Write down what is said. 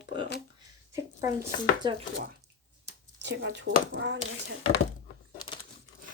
예뻐요. 색감 진짜 좋아. 제가 좋아하는 색.